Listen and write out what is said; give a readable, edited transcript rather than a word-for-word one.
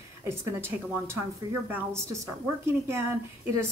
It's going to take a long time for your bowels to start working again. It is